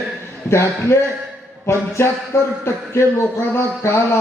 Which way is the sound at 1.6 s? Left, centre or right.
Left.